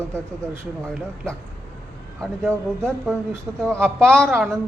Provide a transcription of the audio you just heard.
भगवंताचं दर्शन व्हायला लागतं. आणि जेव्हा हृदयात परमेश्वर दिसतो तेव्हा अपार आनंद.